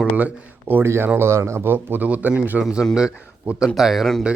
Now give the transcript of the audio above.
മുകളിൽ ഓടിക്കാനുള്ളതാണ്. അപ്പോൾ പുതുപുത്തൻ ഇൻഷുറൻസ് ഉണ്ട്, പുത്തൻ ടയറുണ്ട്.